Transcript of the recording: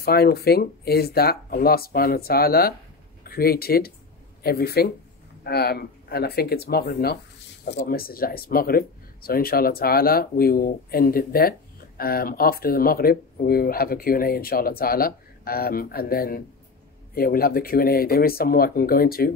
Final thing is that Allah subhanahu wa ta'ala created everything. And I think it's Maghrib now. I got a message that it's Maghrib. So inshallah ta'ala, we will end it there. After the Maghrib, we will have a Q&A inshallah ta'ala. And then, yeah, we'll have the Q&A. There is some more I can go into,